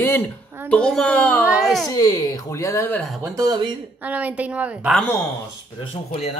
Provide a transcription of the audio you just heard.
Bien. ¡Toma! Ese Julián Álvarez. ¿A cuánto, David? A 99. ¡Vamos! Pero es un Julián.